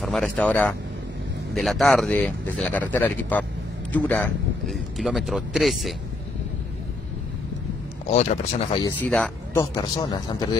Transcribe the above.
Informar a esta hora de la tarde, desde la carretera Arequipa-Piura, el kilómetro 13. Otra persona fallecida, dos personas han perdido.